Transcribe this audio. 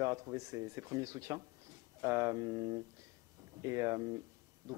A trouvé ses premiers soutiens. Et donc